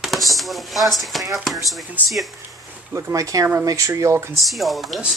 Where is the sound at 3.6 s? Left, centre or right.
Right.